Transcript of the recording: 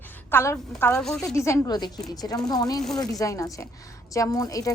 Colour colour বলতে ডিজাইনগুলো দেখিয়ে দিচ্ছি। এটার মধ্যে অনেকগুলো ডিজাইন আছে, যেমন এটা।